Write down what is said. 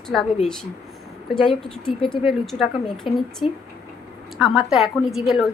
লাগে বেশি। তো যাই হোক, কিছু টিপে টিপে লুচুটাকে মেখে নিচ্ছি। আমার তো এখনই জিভে লোল।